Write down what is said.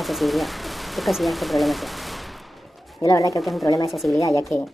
Sensibilidad. ¿Qué consideras que el problema sea? Yo la verdad creo que es un problema de sensibilidad, ya que